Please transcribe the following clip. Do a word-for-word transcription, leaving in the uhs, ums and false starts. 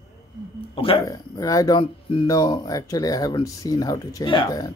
Okay? But I don't know. Actually, I haven't seen how to change Yeah. that.